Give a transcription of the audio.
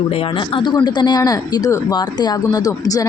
അതുകൊണ്ട് തന്നെയാണ് ഇത് വാർത്തയാകുന്നതും.